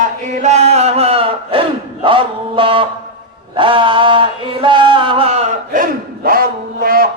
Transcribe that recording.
ইলাহা ইল্লাল্লাহ, লা ইলাহা ইল্লাল্লাহ।